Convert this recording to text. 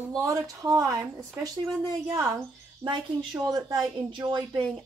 A lot of time, especially when they're young, making sure that they enjoy being